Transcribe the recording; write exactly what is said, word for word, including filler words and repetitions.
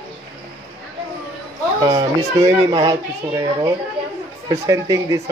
Uh, Miss Noemi Mahal Tesorero, presenting this.